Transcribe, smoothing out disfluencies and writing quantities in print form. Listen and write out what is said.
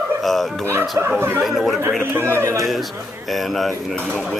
going into the bowl game. They know what a great opponent it is, and you don't win.